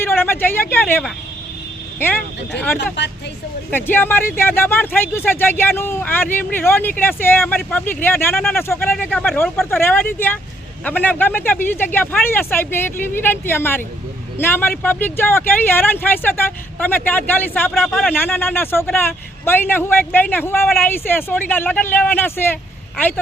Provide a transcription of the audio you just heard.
Road અમે જઈએ ક્યાં રહેવા? હે, અડધા કે જે અમારી ત્યાં દબાણ થઈ ગયું છે જગ્યાનું, આ રીમની રોડ નીકળે છે, અમારી પબ્લિક રહે, નાના નાના છોકરાને કે અમારે રોડ પર તો રહેવા નહીં ત્યાં. અમને ગમે ત્યાં બીજી જગ્યા ફાળી જાય સાહેબને, એટલી વિનંતી અમારી. ને અમારી પબ્લિક જો કેવી હેરાન થાય છે, તો તમે ત્યાં જ ગાલી સાપરા પાડો, નાના નાના છોકરા બઈને હુવા, એક બેને હુવાવાળા આવી છે, સોડીના લગ્ન લેવાના છે. આ તો.